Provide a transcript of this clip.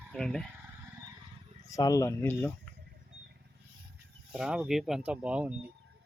చూడండి సాల్లో నీళ్ళు, క్రాప్ గీప్ అంతా బాగుంది.